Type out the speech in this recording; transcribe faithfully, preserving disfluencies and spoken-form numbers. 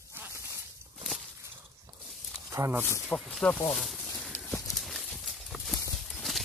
Try not to fucking step on her.